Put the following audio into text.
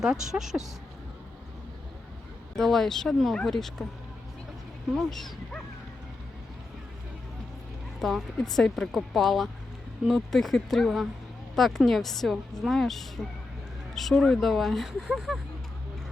Дать ще щось? Дала ще одного горішка. Ну ж. Так, і цей прикопала. Ну ти хитрюга. Так, ні, все, знаєш що? Шуруй давай.